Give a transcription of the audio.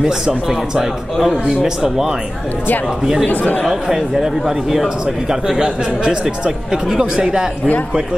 Miss something, it's like, oh, we missed a line. It's like the end. It's like, okay, get everybody here. It's just like you got to figure out these logistics. It's like, hey, can you go say that real quickly?